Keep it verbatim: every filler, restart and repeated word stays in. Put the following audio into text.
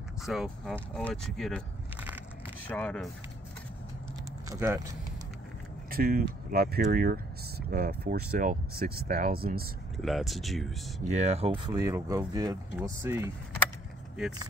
So I'll, I'll let you get a shot of, I got two Liperior uh, four cell six thousands. Lots of juice. Yeah, hopefully it'll go good. We'll see. It's